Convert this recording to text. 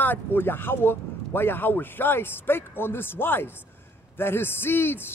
Or Yahweh, why Yahawashi spake on this wise, that his seeds